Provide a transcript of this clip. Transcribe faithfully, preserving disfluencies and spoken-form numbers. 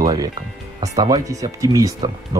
Человеком. Оставайтесь оптимистом, но